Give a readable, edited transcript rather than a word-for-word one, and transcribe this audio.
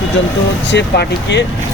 পর্যন্ত হচ্ছে পাটিকে।